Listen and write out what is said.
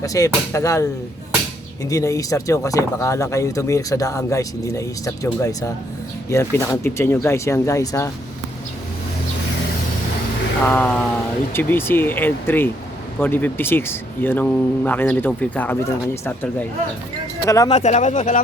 Kasi pag tagal, hindi na i-start yun kasi baka lang kayo tumirik sa daan guys, hindi na i-start yun guys ha. Yan ang pinakang tip sa inyo guys, yan guys ha. Mitsubishi L3 4D56, yun ang makina nitong pinakakabitan ng kanyang starter guys. Salamat, salamat po, salamat.